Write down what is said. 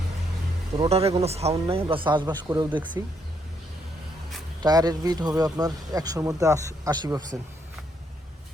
তো রোটারে কোনো সাউন্ড নাই, আমরা চাষবাস করেও দেখছি। টায়ারের বিট হবে আপনার 100-র মধ্যে 80%।